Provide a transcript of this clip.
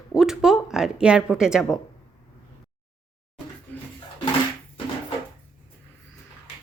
উঠবো আর এয়ারপোর্টে যাব।